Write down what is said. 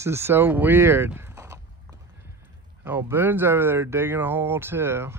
This is so weird. Oh, Boone's over there digging a hole too.